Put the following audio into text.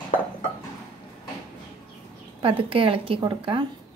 പതുക്കെ ഇളക്കി കൊടുക്കാം.